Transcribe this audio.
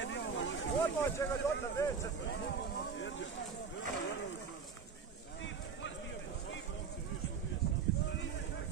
Odmah će ga dotat, neće.